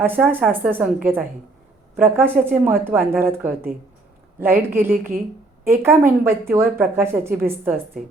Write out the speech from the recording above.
असा शास्त्रसंकेत आहे. प्रकाशाचे महत्त्व अंधारात कळते. लाईट गेली की एका मेणबत्तीवर प्रकाशाची भिस्त असते.